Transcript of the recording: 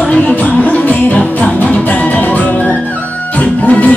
भनेर।